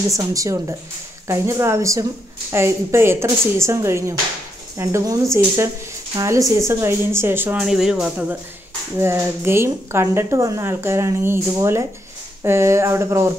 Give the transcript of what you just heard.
സംശയമുണ്ട്. കഴിഞ്ഞ പ്രാവശ്യം, ഇപ്പം എത്ര സീസൺ കഴിഞ്ഞു? 2-3 സീസൺ, 4 സീസൺ കഴിഞ്ഞതിന് ശേഷമാണ് ഇവർ വന്നത്. ഗെയിം കണ്ടിട്ട് വന്ന ആൾക്കാരാണെങ്കിൽ ഇതുപോലെ അവിടെ.